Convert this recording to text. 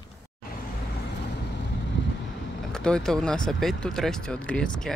Кто это у нас опять тут растет? Грецкий.